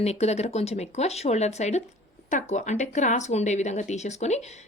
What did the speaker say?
Neck దగ్గర కొంచెం ఎక్కువ, షోల్డర్ సైడ్ తక్కువ, అంటే క్రాస్ ఉండే విధంగా తీసేసుకొని.